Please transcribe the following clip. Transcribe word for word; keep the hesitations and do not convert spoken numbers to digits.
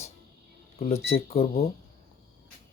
গুলো চেক করব।